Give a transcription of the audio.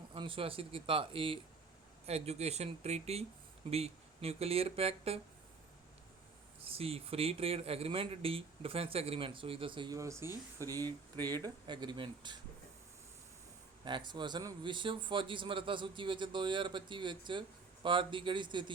انوشاست کیتا؟ A education treaty, B nuclear pact, C free trade agreement, D defence agreement. سو ایہدا صحیح جواب C free trade agreement. Next question, وشو فوجی سمرتھا سوچی وچ 2025 وچ بھارت دی کیہڑی ستھتی؟